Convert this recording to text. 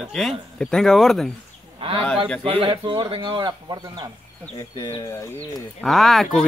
¿Qué? Que tenga orden. Ah, ¿cuál va a ser su orden ahora por ordenar? Ahí. Ah,